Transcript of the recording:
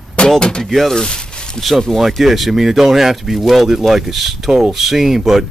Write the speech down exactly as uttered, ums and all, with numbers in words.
Weld them together with something like this. I mean, it don't have to be welded like a total seam, but